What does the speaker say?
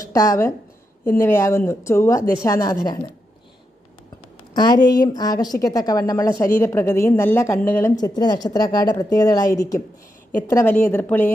സ്രഷ്ടാവ് എന്നിവയാകുന്നു. ചൊവ്വ ദശാനാഥനാണ്. ആരെയും ആകർഷിക്കത്തക്കവണ്ണമുള്ള ശരീരപ്രകൃതിയും നല്ല കണ്ണുകളും ചിത്ര നക്ഷത്രക്കാരുടെ പ്രത്യേകതകളായിരിക്കും. എത്ര വലിയ എതിർപ്പുകളെയും